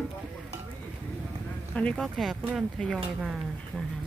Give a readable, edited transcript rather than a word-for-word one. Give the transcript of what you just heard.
ตอนนี้ก็แขกเริ่มทยอยมานะคะ